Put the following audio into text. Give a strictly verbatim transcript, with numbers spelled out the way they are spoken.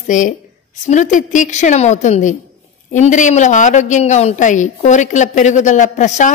స్మృతి తీక్షణమవుతుంది. ఇంద్రియములు ఆరోగ్యంగా ఉంటాయి. కోరికల పెరుగుదల ప్రశా.